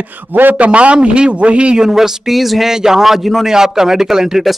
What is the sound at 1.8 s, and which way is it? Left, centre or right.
Speech, centre.